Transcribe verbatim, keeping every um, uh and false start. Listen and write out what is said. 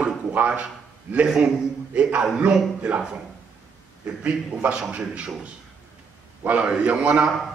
Le courage, lèvons-nous et allons de l'avant. Et puis, on va changer les choses. Voilà, yango wana.